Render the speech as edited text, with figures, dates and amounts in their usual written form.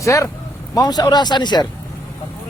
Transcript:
Sir, mao sa orasan ni sir?